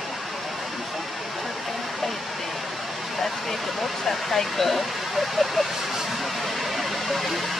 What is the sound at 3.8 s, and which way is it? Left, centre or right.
Speech, centre.